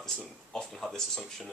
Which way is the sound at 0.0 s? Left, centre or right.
Centre.